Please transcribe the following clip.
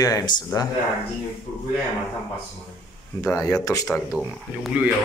Да? Да, где-нибудь погуляем, а там посмотрим. Да, я тоже так думаю. Люблю я.